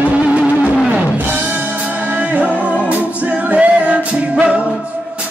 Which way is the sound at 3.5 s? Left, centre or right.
Right.